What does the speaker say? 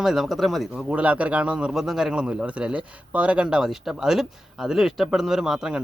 മതി, നമുക്കത്രയും മതി. നമുക്ക് കൂടുതൽ ആൾക്കാർ കാണണമെന്ന് നിർബന്ധം കാര്യങ്ങളൊന്നുമില്ല, മനസ്സിലായില്ലേ? അപ്പോൾ അവരെ കണ്ടാൽ മതി. അതിലും ഇഷ്ടപ്പെടുന്നവർ മാത്രം കണ്ടാൽ.